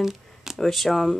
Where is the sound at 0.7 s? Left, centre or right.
Centre.